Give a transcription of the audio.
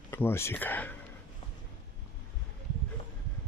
Классика.